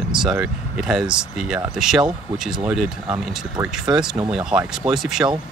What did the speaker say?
So it has the shell, which is loaded into the breech first, normally a high explosive shell.